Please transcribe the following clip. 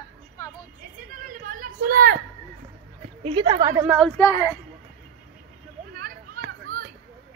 لقيتها بعد ما قلتها.